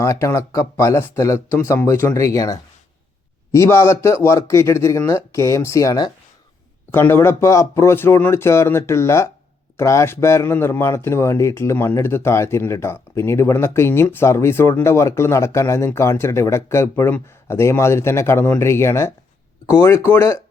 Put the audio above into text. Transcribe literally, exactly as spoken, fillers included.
മാറ്റങ്ങളൊക്കെ പല സ്ഥലത്തും സംഭവിച്ചുകൊണ്ടിരിക്കുകയാണ്. ഈ ഭാഗത്ത് വർക്ക് ഏറ്റെടുത്തിരിക്കുന്നത് K M C ആണ്. കണ്ടോ, ഇവിടെ ഇപ്പോൾ അപ്രോച്ച് റോഡിനോട് ചേർന്നിട്ടുള്ള ക്രാഷ് ബാരിയറിന്റെ നിർമ്മാണത്തിന് വേണ്ടിയിട്ടുള്ള മണ്ണെടുത്ത് താഴ്ത്തിയിട്ടുണ്ട് കേട്ടോ. പിന്നീട് ഇവിടെ നിന്നൊക്കെ ഇനിയും സർവീസ് റോഡിന്റെ വർക്കുകൾ നടക്കാനാണ് നിങ്ങൾക്ക് കാണിച്ചിട്ടുണ്ട്. ഇവിടെയൊക്കെ ഇപ്പോഴും അതേമാതിരി തന്നെ കടന്നുകൊണ്ടിരിക്കുകയാണ്. കോഴിക്കോട്.